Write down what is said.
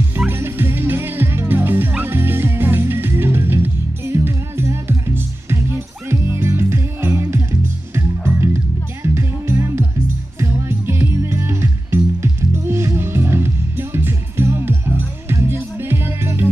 Gonna spend it like no other. It was a crush. I kept saying I'ma stay in touch. But that thing went bust, so I gave it up. Ooh, no tricks, no bluff. I'm just better off.